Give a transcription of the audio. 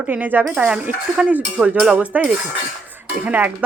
টেনে যাবে, তাই আমি একটুখানি ঝোল ঝোল অবস্থায় রেখেছি। এখানে একদম।